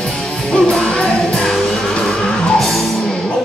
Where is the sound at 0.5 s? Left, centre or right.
Centre.